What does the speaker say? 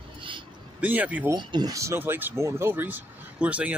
Then you have people, snowflakes born with ovaries, who are saying